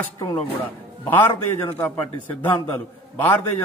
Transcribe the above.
రాష్ట్రంలో కూడా భారతీయ జనతా పార్టీ సిద్ధాంతాలు, భారతీయ